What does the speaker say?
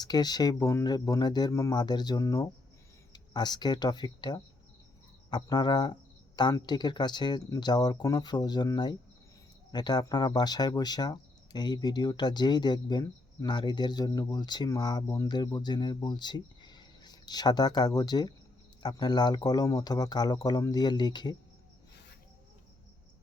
আজকে সেই বোনেদের বা মাদের জন্য আজকের টপিকটা। আপনারা তান্ত্রিকের কাছে যাওয়ার কোনো প্রয়োজন নাই, এটা আপনারা বাসায় বসা এই ভিডিওটা যেই দেখবেন, নারীদের জন্য বলছি, মা বোনদের জন্য বলছি, সাদা কাগজে আপনি লাল কলম অথবা কালো কলম দিয়ে লিখে।